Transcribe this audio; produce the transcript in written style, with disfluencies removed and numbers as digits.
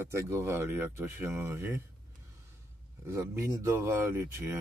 Zategowali, jak to się mówi. Zabindowali, czy